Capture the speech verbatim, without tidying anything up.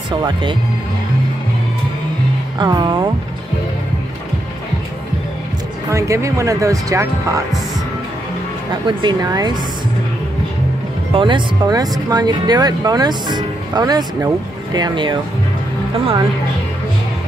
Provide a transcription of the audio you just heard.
So lucky. Oh. Come on, give me one of those jackpots. That would be nice. Bonus, bonus. Come on, you can do it. Bonus, bonus. Nope. Damn you. Come on.